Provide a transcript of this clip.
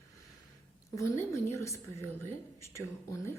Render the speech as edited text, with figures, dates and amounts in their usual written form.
Вони мені розповіли, що у них